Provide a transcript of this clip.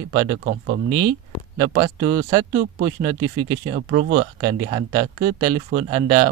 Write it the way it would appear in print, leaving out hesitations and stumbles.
Pada confirm ni. Lepas tu satu push notification approval akan dihantar ke telefon anda.